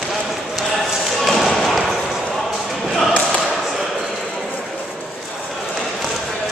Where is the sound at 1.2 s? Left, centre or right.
Centre.